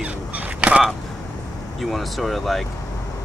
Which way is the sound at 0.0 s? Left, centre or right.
Right.